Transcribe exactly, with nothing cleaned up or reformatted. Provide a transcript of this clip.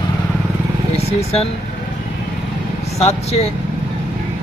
इसवी सन सातशे.